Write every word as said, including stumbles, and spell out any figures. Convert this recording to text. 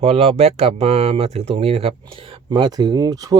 พอเรา back กลับมามาถึงตรงนี้นะครับ มาถึงช่วง